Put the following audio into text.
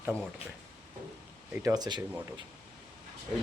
একটা মোটরে। এইটা হচ্ছে সেই মোটর। এই।